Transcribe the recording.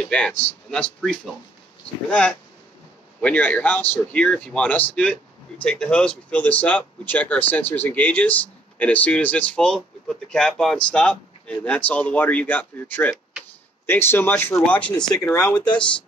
Advance, and that's prefill. So for that, when you're at your house or here, if you want us to do it, we take the hose, we fill this up, we check our sensors and gauges, and as soon as it's full, we put the cap on, stop, and that's all the water you got for your trip. Thanks so much for watching and sticking around with us.